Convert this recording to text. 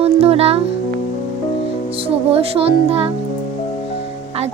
বন্ধুরা, শুভ সন্ধ্যা। আজ।